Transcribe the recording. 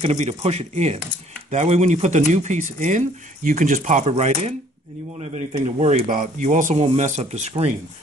Going to be to push it in. That way when you put the new piece in, you can just pop it right in and you won't have anything to worry about. You also won't mess up the screen.